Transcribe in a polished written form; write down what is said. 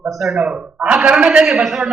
ಬಸವಣ್ಣವರು. ಆ ಕಾರಣಕ್ಕಾಗಿ ಬಸವಣ್ಣ.